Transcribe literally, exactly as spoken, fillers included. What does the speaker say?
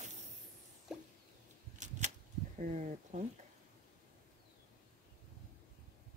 Kerplunk.